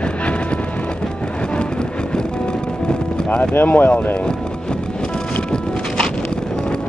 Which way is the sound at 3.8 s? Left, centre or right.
Left.